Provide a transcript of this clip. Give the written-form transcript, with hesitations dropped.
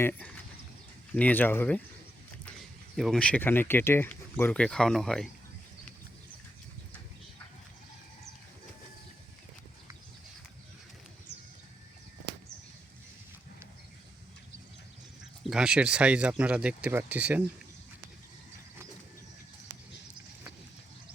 নিয়ে যাওয়া হবে এবং সেখানে কেটে গরুকে খাওয়ানো হয়। ঘাসের সাইজ আপনারা দেখতে পাচ্ছেন।